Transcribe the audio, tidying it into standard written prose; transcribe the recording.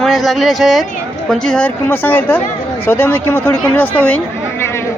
महिन्यात लागलेल्या शेळ्या आहेत. 25,000 किंमत सांगायला, तर सौद्यामध्ये किंमत थोडी कमी जास्त होईल.